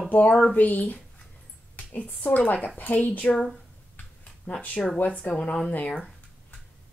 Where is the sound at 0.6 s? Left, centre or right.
Left.